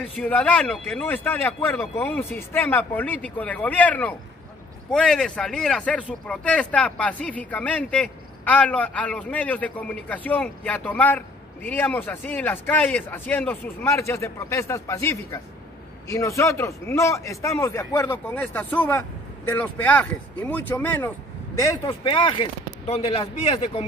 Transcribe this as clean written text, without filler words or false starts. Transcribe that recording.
El ciudadano que no está de acuerdo con un sistema político de gobierno puede salir a hacer su protesta pacíficamente a los medios de comunicación y a tomar, diríamos así, las calles haciendo sus marchas de protestas pacíficas. Y nosotros no estamos de acuerdo con esta suba de los peajes, y mucho menos de estos peajes donde las vías de comunicación.